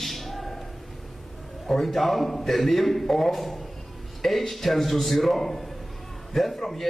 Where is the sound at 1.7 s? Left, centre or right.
Centre.